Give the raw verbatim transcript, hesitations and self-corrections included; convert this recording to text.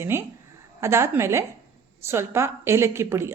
ಅದಾದಮೇಲೆ ಸ್ವಲ್ಪ ಏಲಕ್ಕಿ ಪುಡಿ.